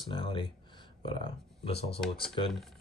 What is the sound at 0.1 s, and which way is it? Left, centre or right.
Speech, left.